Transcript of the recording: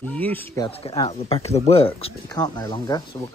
You used to be able to get out the back of the works, but you can't no longer, so we'll